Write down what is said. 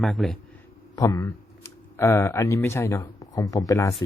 มากเลย ผม อันนี้ไม่ใช่เนาะของผมเป็นราศี